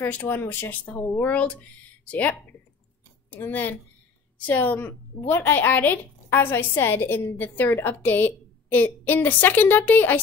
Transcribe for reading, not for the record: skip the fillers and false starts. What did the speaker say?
First one was just the whole world. So yep. And then, so what I added, as I said in the third update, in the second update, I